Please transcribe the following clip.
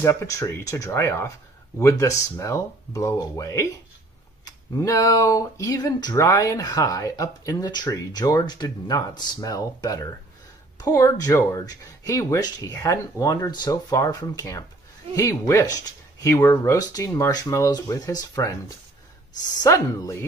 Up a tree to dry off, would the smell blow away? No, even dry and high up in the tree, George did not smell better. Poor George! He wished he hadn't wandered so far from camp. He wished he were roasting marshmallows with his friend. Suddenly,